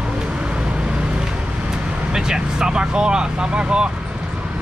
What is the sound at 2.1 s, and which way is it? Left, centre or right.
Speech, centre.